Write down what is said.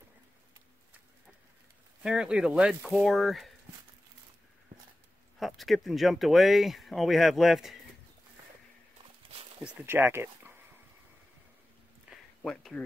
Apparently the lead core hop, skipped, and jumped away. All we have left is the jacket. Went through.